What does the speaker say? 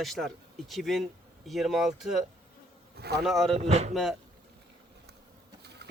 Arkadaşlar, 2026 ana arı üretme.